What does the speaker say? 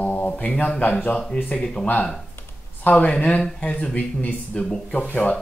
100년간이죠. 1세기 동안 사회는 has witnessed, 목격해왔다.